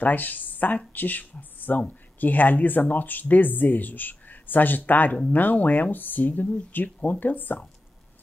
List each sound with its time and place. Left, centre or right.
0.0 s speech: left